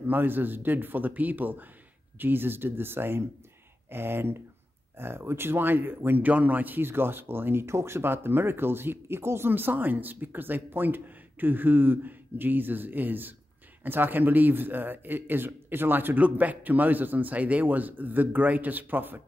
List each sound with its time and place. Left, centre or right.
0.0 s speech: right